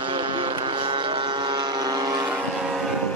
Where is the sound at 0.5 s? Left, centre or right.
Right.